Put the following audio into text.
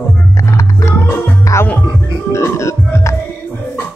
I.